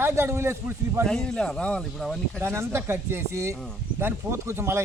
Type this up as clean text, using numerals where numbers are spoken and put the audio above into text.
దాడు వదిలేసి పుడిచి రావాలి ఇప్పుడు అవన్నీ. దాని అంతా కట్ చేసి దాన్ని పోత కొంచెం మళ్ళీ.